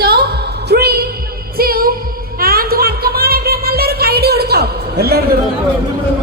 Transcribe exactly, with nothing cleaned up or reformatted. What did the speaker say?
So, three, two, and one. Come on, everyone. നല്ലൊരു കൈയടി കൊടുക്കാം. എല്ലാവരും.